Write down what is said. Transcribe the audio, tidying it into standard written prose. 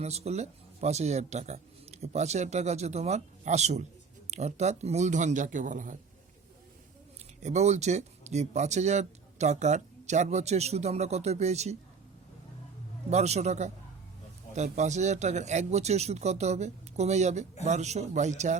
Minus করলে 5,000 টাকা। এই 5,000 টাকা হচ্ছে তোমার আসল, অর্থাৎ মূলধন যাকে বলা হয়। এবার বলছে যে 5,000 টাকার 4 বছরের সুদ আমরা কত পেয়েছি? 1,200 টাকা। তাই 5,000 টাকার এক বছরের সুদ কত হবে? কমে যাবে, 1,200 বাই 4।